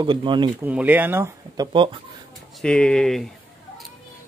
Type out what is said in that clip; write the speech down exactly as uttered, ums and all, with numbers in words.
Good morning po muli, ano. Ito po si.